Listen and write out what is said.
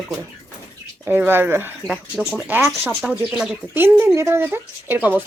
করে। এবার দেখো কীরকম এক সপ্তাহ যেতে না যেতে, 3 দিন যেতে না যেতে এরকম অবস্থা।